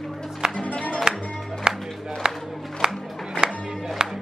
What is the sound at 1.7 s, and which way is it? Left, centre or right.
Music, right.